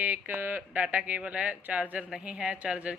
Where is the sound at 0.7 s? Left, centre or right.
Right.